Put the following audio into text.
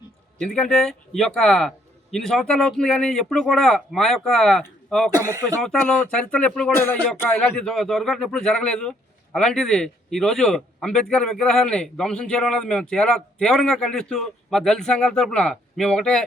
ఎందుకంటే ఈ యొక్క ఇన్ని సంవత్సరాలు అవుతుంది కానీ ఎప్పుడు కూడా మా యొక్క ఒక 30 సంవత్సరాల చరిత్రలో ఎప్పుడు కూడా ఈ యొక్క ఇలాంటి దుర్ఘటన ఎప్పుడు జరగలేదు. అలాంటిది ఈరోజు అంబేద్కర్ విగ్రహాన్ని ధ్వంసం చేయడం అనేది మేము చాలా తీవ్రంగా ఖండిస్తూ మా దళిత సంఘాల తరపున మేము ఒకటే.